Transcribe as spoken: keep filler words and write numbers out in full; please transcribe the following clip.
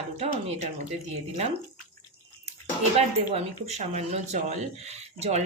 আলুটাও আমি এটার মধ্যে দিয়ে দিলাম। এবার দেবো আমি খুব সামান্য জল। জল।